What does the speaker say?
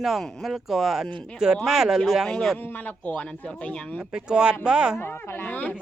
น้องมะละกออันเกิดมาละเหลืองโลด มะละกอนั่นเสือไปหยัง เอาไปกอดบ่ ขอฝรั่ง